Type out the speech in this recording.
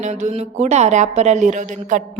ಅನ್ನೋದನ್ನು ಕೂಡ ರ್ಯಾಪರಲ್ಲಿ ಇರೋದನ್ನು ಕಟ್.